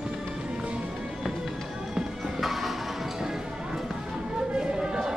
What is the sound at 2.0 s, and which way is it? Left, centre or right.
Music, centre.